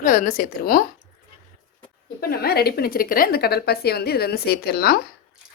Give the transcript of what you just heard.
அதை வந்து சேர்த்துருவோம். இப்போ நம்ம ரெடி பண்ணி வச்சிருக்கிற இந்த கடல் பாசியை வந்து இதில் வந்து சேர்த்துடலாம்.